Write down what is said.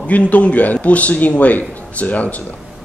运动员不是因为这样子的。